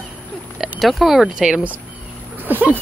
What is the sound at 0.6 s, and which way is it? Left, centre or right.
Speech, centre.